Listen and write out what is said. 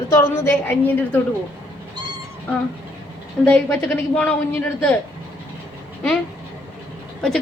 തുറന്നതേ അനിയന്റെ അടുത്തോട്ട് പോകും. ആ, എന്തായി? പച്ചക്കണിക്ക് പോണോ കുഞ്ഞിന്റെ അടുത്ത്? ഏ?